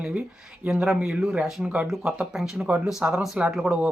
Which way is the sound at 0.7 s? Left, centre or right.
Centre.